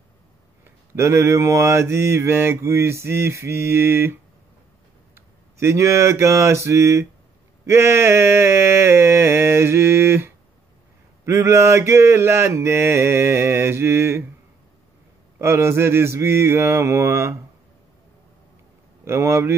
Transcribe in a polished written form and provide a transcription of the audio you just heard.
Donne-le-moi, divin crucifié. Seigneur, quand serai-je plus blanc que la neige? Pardon, Saint-Esprit, rends-moi, rends-moi plus.